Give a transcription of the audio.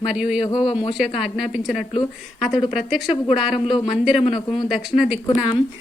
మరియు యెహోవా మోషేకు ఆజ్ఞాపించినట్లు అతడు ప్రత్యక్షపు గుడారంలో మందిరమునకు దక్షిణ దిక్కున.